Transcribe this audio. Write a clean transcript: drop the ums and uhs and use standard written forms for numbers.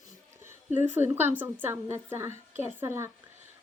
รื้อฟื้นความทรงจำนะจ๊ะ แกะสลัก